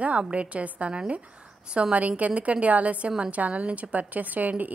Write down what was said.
Update చేస్తానండి. So మరి ఇంకెందుకండి ఆలస్యం, మన ఛానల్ నుంచి పర్చేస్ చేయండి.